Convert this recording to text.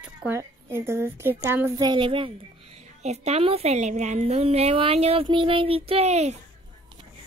Entonces, ¿qué estamos celebrando? Estamos celebrando un nuevo año 2023.